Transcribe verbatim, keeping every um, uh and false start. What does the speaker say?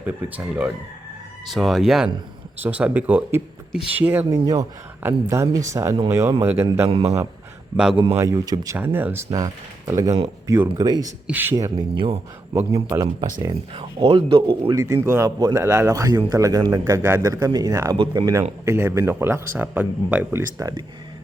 Preach ng Lord. So, yan. So, sabi ko, i- i-share ninyo. Ang dami sa ano ngayon, magagandang mga bagong mga YouTube channels na talagang pure grace, i-share ninyo. Huwag niyong palampasin. Although, uulitin ko nga po, naalala ko yung talagang naggagather kami, inaabot kami ng eleven o'clock sa pag-Bible study.